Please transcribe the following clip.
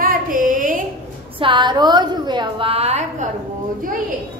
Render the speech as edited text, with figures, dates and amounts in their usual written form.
સાથે સારો જ વ્યવહાર કરવો જોઈએ.